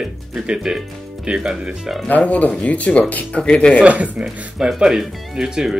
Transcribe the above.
受けてっていう感じでした。なるほど、YouTube がきっかけで。そうですね。まあ、やっぱり YouTube